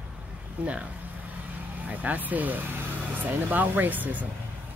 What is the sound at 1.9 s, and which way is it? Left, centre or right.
Speech, right.